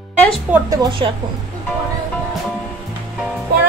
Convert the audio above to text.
বেশ, পড়তে বসো এখন। পড়া।